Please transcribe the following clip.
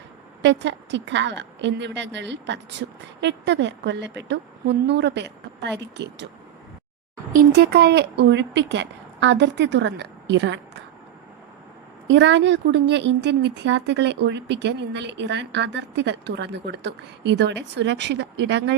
പെറ്റ ടിക്കാവ എന്നിവിടങ്ങളിൽ പതിച്ചു. 8 പേർ കൊല്ലപ്പെട്ടു, 300 പേർക്ക് പരിക്കേറ്റു. ഇന്ത്യക്കാരെ ഒഴിപ്പിക്കാൻ അതിർത്തി തുറന്ന് ഇറാൻ. ഇറാനിൽ കുടുങ്ങിയ ഇന്ത്യൻ വിദ്യാർത്ഥികളെ ഒഴിപ്പിക്കാൻ ഇന്നലെ ഇറാൻ അതിർത്തികൾ തുറന്നുകൊടുത്തു. ഇതോടെ സുരക്ഷിത ഇടങ്ങളിൽ.